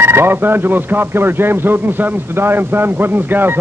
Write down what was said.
Los Angeles cop killer James Hooten sentenced to die in San Quentin's gas